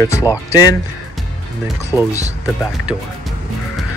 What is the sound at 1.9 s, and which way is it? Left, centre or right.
Speech, centre.